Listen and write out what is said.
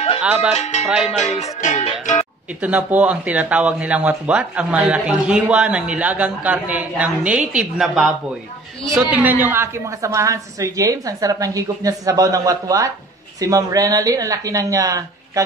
Abat Primary School. Ito na po ang tinatawag nilang watwat, ang malaking hiwa ng nilagang karne ng native na baboy. So tingnan niyo ang aking mga samahan, si Sir James, ang sarap ng higop niya sa sabaw ng watwat. Si Ma'am Renalyn, ang laki ng